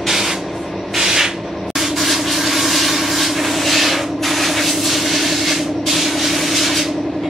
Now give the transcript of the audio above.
(no speech)